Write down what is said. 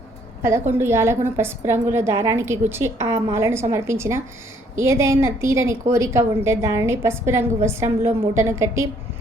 11 యాలకును పసుపు రంగులో దారానికి గుచ్చి ఆ మాలను సమర్పించిన ఏదైనా తీరని కోరిక ఉంటే దానిని పసుపు రంగు వస్త్రంలో మూటను కట్టి.